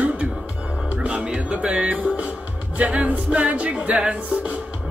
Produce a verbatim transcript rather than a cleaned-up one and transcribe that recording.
Do. Remind me of the babe. Dance, magic dance.